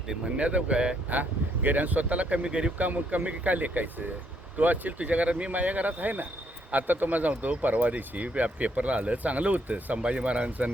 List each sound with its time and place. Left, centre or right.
0.1 s speech: centre
1.1 s speech: right